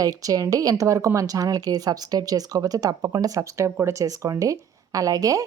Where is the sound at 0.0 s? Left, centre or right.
Right.